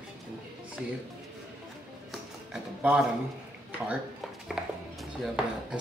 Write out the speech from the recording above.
If you can see it at the bottom part. So you have the